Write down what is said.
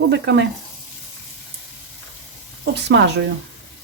Кубиками обсмажую.